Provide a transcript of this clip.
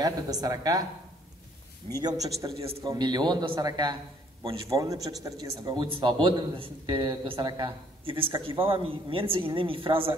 До 40, Milion przed 40, миллион до 40, bądź wolny przed 40. Будь свободным до 40. I wyskakiwała mi między innymi fraza.